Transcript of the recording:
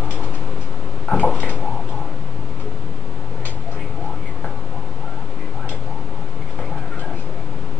I'm going to Walmart. If you want, you can go to Walmart. I'll meet you right at Walmart. You can pick out a dress there.